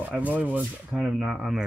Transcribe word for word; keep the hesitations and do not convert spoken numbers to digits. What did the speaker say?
I really was kind of not on my